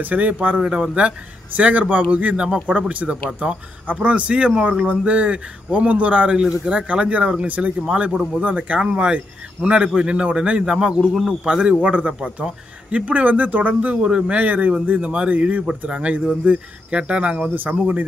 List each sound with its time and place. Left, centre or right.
0.0 s a man's voice: right
0.6 s speech: centre
1.6 s speech: right
2.6 s a man's voice: right; by 11.7 s centre
11.8 s a man's voice: right
14.0 s speech: centre
14.3 s a man's voice: right